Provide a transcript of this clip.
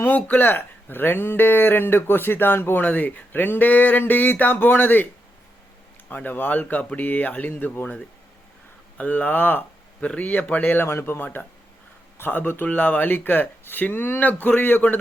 மூக்குல ரெண்டே ரெண்டு கொசி தான் போனது, ரெண்டே ரெண்டு ஈ தான் போனது. அவன் வாழ்க்கை அப்படியே அழிந்து போனது. அல்லாஹ் பெரிய படையெல்லாம் அனுப்ப மாட்டான். காபத்துல்லாவை அழிக்க சின்ன குருவியை கொண்டு.